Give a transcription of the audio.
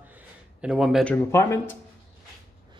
In a one bedroom apartment.